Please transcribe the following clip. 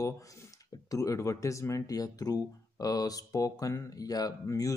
Through advertisement या through spoken या music.